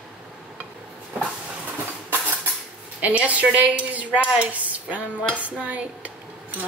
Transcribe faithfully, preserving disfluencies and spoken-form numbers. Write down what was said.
And yesterday's rice from last night.